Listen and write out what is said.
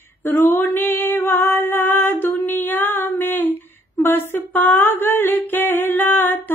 रोने वाला दुनिया में बस पागल कहलाता।